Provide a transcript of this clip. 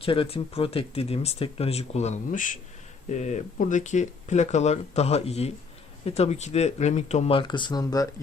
Keratin Protect dediğimiz teknoloji kullanılmış. Buradaki plakalar daha iyi. Ve tabii ki de Remington markasının da